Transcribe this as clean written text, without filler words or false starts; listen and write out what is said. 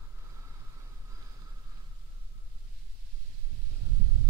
(no speech)